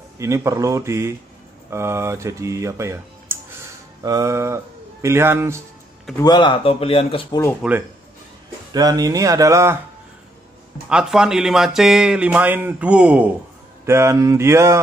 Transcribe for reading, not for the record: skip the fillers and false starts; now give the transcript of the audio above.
Ini perlu di jadi apa ya? Pilihan kedua lah atau pilihan ke-10 boleh. Dan ini adalah Advan i5C 5 in Duo, dan dia